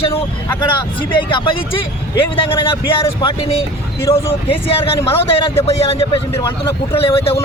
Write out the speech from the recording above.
అక్కడ సిబిఐకి అప్పగించి ఏ విధంగానైనా బీఆర్ఎస్ పార్టీని ఈరోజు కేసీఆర్ గారిని మనోధైర్యాన్ని దెబ్బతీయాలని చెప్పేసి మీరు అంటున్న కుట్రలు ఏవైతే ఉన్నాయో.